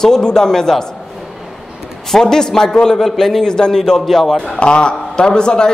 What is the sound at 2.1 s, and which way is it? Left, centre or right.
A man's voice, centre.